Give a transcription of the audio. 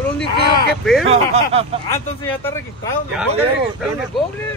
Dije yo, qué pedo. Ah, entonces ya está registrado. Ya está registrado en el Google.